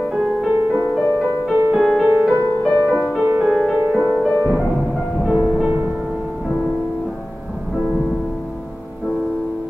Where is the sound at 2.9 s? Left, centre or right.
Centre.